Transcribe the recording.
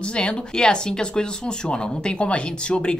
Dizendo, e é assim que as coisas funcionam. Não tem como a gente se obrigar.